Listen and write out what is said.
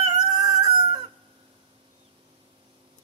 (no speech)